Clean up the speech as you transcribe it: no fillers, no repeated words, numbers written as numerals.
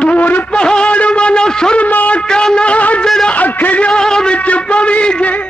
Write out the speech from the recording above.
دور پہاڑ والا سرمہ کالا جیڑھا اکھڑیاں وچ پویجے۔